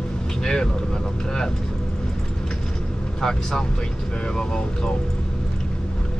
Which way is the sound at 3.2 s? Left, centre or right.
Centre.